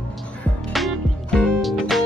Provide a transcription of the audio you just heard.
(no speech)